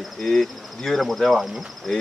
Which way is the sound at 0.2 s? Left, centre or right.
Centre.